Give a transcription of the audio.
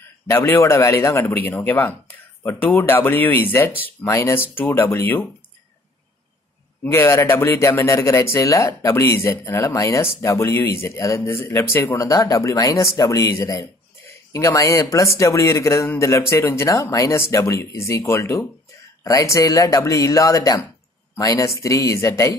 டபிள்யூவோட value தான் கண்டுபிடிக்கணும், ஓகேவா? இப்போ 2WZ minus 2W, இங்கே வேற டபிள்யூ டேம் என்ன இருக்கு ரைட் சைடில்? W Z. அதனால minus W Z. அதை இந்த லெஃப்ட் சைடு கொண்டு வந்தால் W minus W Z ஆயிடும். இங்கே ப்ளஸ் டபிள்யூ இருக்கிறது இந்த லெஃப்ட் சைடு வந்துச்சுன்னா minus W is equal to right சைடில் டபிள்யூ இல்லாத dam minus 3 ZI.